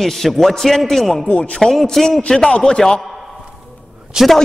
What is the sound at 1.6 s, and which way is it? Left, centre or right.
Speech, centre.